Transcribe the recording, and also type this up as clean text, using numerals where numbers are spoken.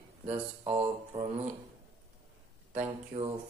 That's all from me. Thank you.